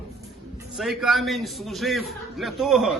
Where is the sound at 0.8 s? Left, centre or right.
Centre.